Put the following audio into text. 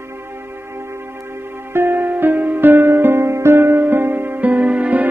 (no speech)